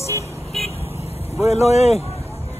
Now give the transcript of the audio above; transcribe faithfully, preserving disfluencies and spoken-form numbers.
Boy Eloy.